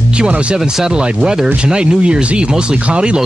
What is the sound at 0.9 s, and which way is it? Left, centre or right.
Speech, right.